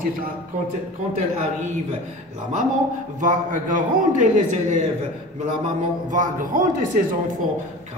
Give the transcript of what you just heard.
Quand elle arrive, la maman va gronder les élèves, la maman va gronder ses enfants.